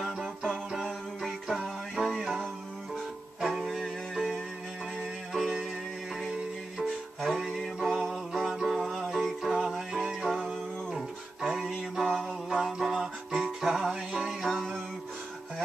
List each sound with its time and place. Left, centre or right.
1.5 s music: centre
7.2 s music: centre
10.4 s music: centre
12.2 s music: centre